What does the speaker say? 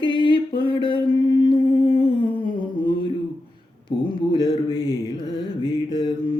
പടർന്നു ഒരു പൂമ്പുലർവേള വിടർന്നു.